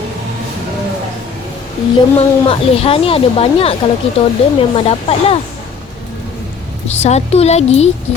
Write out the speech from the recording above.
Lemang Mak Leha ni ada banyak, kalau kita order memang dapat lah. Satu lagi.